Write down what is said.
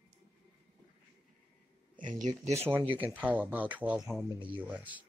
And this one you can power about 12 home in the US.